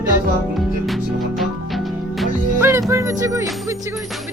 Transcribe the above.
나서 이제 집에 갈까? 빨리 해. 빨리 빨리 찍어, 예쁘게 찍어야지.